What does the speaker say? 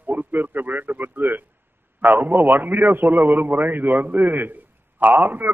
பொறுப்பேற்க வேண்டும் என்று நான் ரொம்ப வன்மையா சொல்ல விரும்புறேன். இது வந்து ஆந்திர.